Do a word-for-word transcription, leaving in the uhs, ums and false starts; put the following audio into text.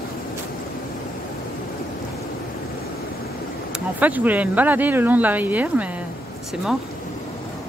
En fait, je voulais me balader le long de la rivière, mais c'est mort.